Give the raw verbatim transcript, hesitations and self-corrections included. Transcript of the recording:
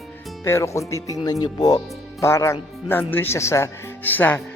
Pero kung titingnan niyo po, parang nandun siya sa, sa.